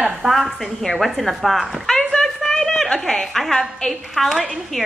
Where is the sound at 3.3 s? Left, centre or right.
Centre.